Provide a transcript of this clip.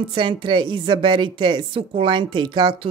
Centre izaberite sukulente i kaktus.